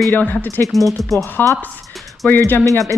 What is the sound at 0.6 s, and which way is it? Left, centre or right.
Speech, centre.